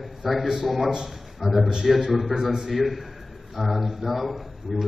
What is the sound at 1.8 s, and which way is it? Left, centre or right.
Speech, centre.